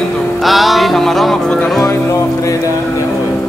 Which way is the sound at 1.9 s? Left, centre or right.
Left.